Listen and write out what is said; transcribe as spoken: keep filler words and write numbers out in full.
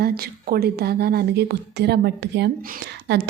ಚಿಕ್ಕವಳಿದ್ದಾಗ ನನಗೆ ಗೊತ್ತಿರೋ ಮಟ್ಟಿಗೆ ನಾನು.